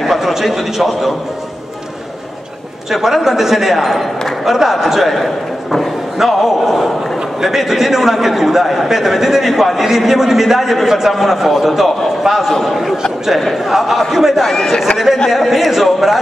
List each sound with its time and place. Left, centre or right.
0.0 s a man's voice: centre
2.9 s a man's voice: centre